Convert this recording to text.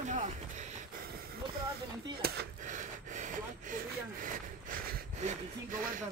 No te de mentira. Yo antes corría 25 vueltas.